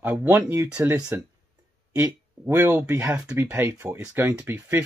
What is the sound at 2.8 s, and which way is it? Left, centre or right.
Speech, right.